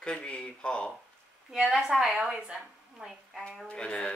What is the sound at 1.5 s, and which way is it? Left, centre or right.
A woman's voice, centre.